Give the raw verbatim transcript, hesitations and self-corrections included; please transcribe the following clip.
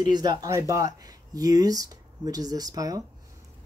C Ds that I bought used, which is this pile.